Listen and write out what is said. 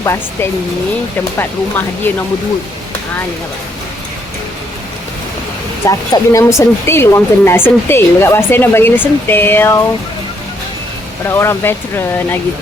Bus stand ni tempat rumah dia nombor 2. Ha, ni nampak. Cakap dia nama Sentil, orang kenal. Sentil. Dekat bus stand dia panggil dia Sentil. Orang-orang veteran lah gitu.